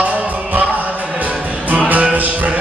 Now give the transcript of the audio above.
Of my best friend.